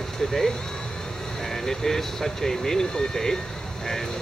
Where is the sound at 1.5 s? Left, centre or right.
Centre.